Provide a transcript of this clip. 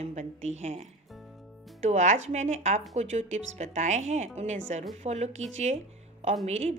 बनती हैं। तो आज मैंने आपको जो टिप्स बताए हैं उन्हें ज़रूर फॉलो कीजिए और मेरी।